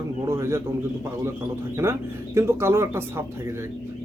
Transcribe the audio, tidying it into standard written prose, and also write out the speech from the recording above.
বড় হয়ে যায় তখন কিন্তু পাগুলো কালো থাকে না, কিন্তু কালো একটা ছাপ থেকে যায়।